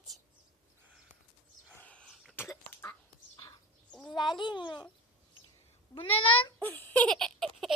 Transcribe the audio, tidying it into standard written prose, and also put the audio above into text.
Güzel değil mi? Bu ne lan?